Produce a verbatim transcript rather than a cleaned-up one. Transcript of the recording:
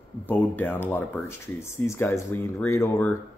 bowed down a lot of birch trees. These guys leaned right over.